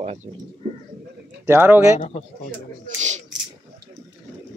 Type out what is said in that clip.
تیار ہو گئے؟